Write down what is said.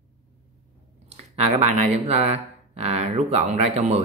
Cái bài này chúng ta rút gọn ra cho 10.